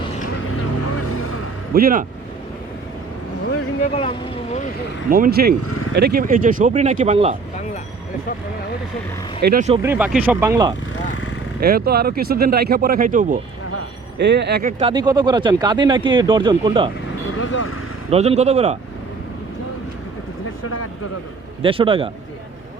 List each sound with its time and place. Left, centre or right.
1.7 s speech: right
5.0 s speech: right
9.4 s speech: right
9.8 s speech: centre
11.6 s speech: right
17.3 s vehicle: left
18.1 s speech: centre
21.6 s speech: centre